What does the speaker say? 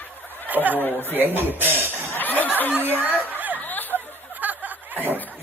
โอ้โห เสียหีบแน่ ไม่เสีย